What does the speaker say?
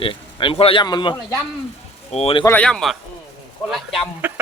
อันนี้คนละยำมันมา คนละย โอ้นี่คนละยำป่ะ ำคนละยำ